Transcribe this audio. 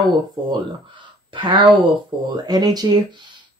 Powerful, powerful energy.